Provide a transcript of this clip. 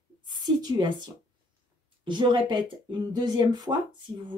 situation. Je répète une deuxième fois, si vous